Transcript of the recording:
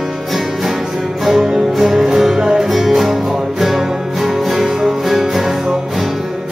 จะบอกอะไรอะไรด้วยความอ่อนโยนให้สมแค่สม